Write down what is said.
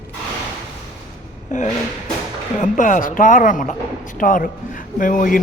అంతా స్టార్ అన్నమాట, స్టార్. మేము ఈ.